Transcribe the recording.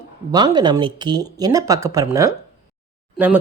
வாங்க, நம்ம இன்னைக்கு என்ன பார்க்க போகிறோம்னா, நம்ம